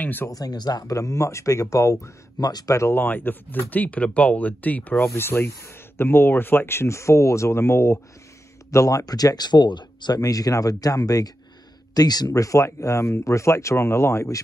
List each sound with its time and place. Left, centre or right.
0.0 s speech: left
0.3 s speech: left
2.4 s speech: left
3.0 s speech: left
5.1 s speech: left
8.7 s speech: left
12.6 s speech: left